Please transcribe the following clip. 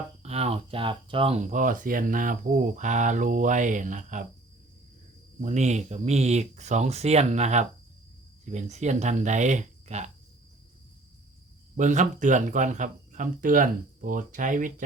อ้าว จากช่องพ่อเซียนนาผู้พารวยนะครับ มื้อนี้ก็มีอีกสองเซียนนะครับ สิเป็นเซียนท่านใดกะ เบิ่งคำเตือนก่อนครับ คำเตือน โปรดใช้วิจ